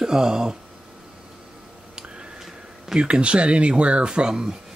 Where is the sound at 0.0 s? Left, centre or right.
Centre.